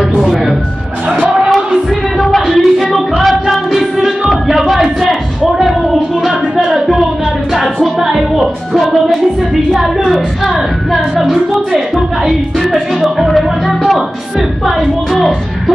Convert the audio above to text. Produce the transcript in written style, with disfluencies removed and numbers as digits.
俺をディスるのはいいけど母ちゃんディスるのやばいぜ。俺を怒らせたらどうなるか、答えをここで見せてやる。うん、なんか無個性とか言ってたけど、俺はレモン酸っぱいもの。